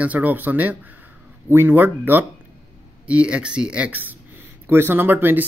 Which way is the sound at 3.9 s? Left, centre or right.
Right.